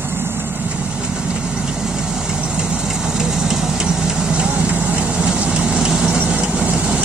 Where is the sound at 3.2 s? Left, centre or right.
Centre.